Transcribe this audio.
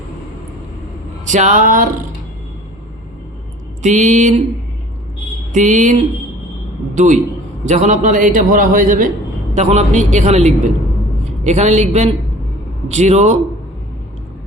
4332। যখন আপনার এইটা ভরা হয়ে যাবে, তখন আপনি এখানে লিখবেন 0।